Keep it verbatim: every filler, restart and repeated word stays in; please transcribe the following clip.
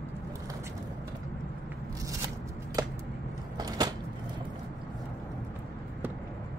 (no speech)